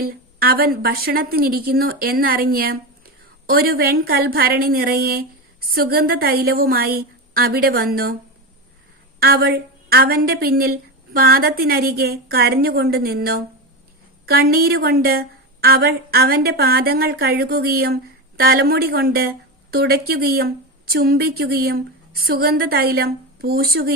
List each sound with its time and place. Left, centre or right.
0.0 s a woman's voice: right
9.2 s a woman's voice: right